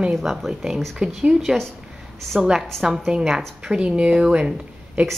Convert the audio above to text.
Many lovely things. Could you just select something that's pretty new and